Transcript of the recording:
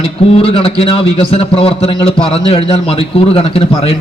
മണിക്കൂർ കണക്കിന് ആ വികസന പ്രവർത്തനങ്ങൾ പറഞ്ഞു കഴിഞ്ഞാൽ മണിക്കൂർ കണക്കിന് പറയേണ്ടി.